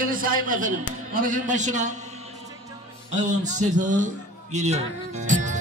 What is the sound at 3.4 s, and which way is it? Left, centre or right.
A man's voice, centre.